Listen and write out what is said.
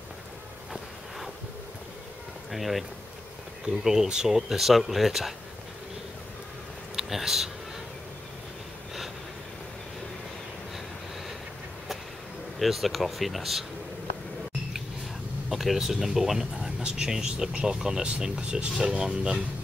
Anyway, Google will sort this out later. Yes. Here's the coffeeness. Okay, this is number one. I must change the clock on this thing because it's still on.